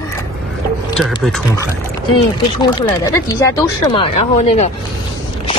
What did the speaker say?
这是被冲出来的。对，被冲出来的，这底下都是嘛。然后那个。